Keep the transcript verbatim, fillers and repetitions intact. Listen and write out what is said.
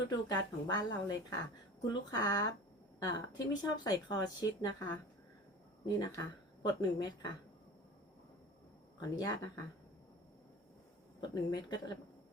ฤดูกาลของบ้านเราเลยค่ะ คุณลูกค้า ที่ไม่ชอบใส่คอชิดนะคะ นี่นะคะปลดหนึ่งเม็ดค่ะ ขออนุญาตนะคะ ปลดหนึ่งเม็ดก็จะ